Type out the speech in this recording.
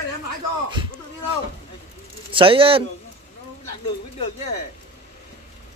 Để em lái cho, có tự tin không? Sấy lên. Nó lạc đường biết đường chứ.